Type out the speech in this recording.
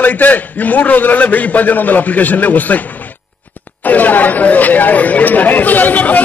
అయితే ఈ 3 రోజులలో 1000-1500 అప్లికేషన్లే వస్తాయి.